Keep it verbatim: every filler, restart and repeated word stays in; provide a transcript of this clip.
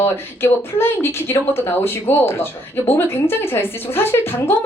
이게 뭐 flying knee kick 이런 것도 나오시고 막 그렇죠. 이게 몸을 굉장히 잘 쓰시고 사실 단검.